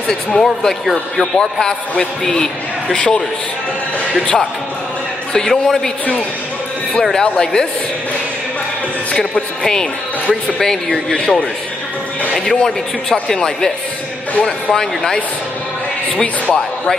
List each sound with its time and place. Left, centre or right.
0.1 s a man's voice: centre
5.3 s a man's voice: centre
7.0 s a man's voice: centre
9.2 s a woman's voice: centre
11.1 s a man's voice: centre
12.4 s a man's voice: centre